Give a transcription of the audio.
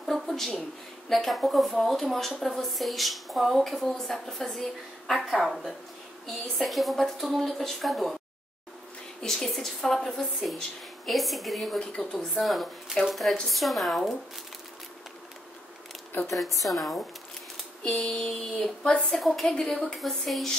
Pro pudim. Daqui a pouco eu volto e mostro pra vocês qual que eu vou usar pra fazer a calda. E isso aqui eu vou bater tudo no liquidificador. Esqueci de falar pra vocês, esse grego aqui que eu tô usando é o tradicional. É o tradicional. E pode ser qualquer grego que vocês